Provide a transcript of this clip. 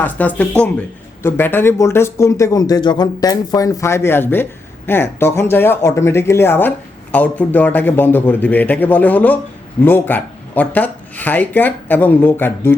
আস্তে আস্তে কমবে। তো ব্যাটারি ভোল্টেজ কমতে কমতে যখন 10.5-এ আসবে, হ্যাঁ, তখন যাইয়া অটোমেটিক্যালি আবার আউটপুট দেওয়াটাকে বন্ধ করে দিবে। এটাকে বলে হলো লো কাট, অর্থাৎ হাই কাট এবং লো কাট।